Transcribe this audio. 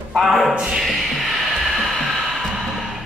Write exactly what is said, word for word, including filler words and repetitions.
あ。